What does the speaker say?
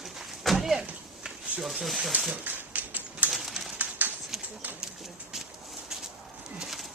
Валер! Все, все, все, все.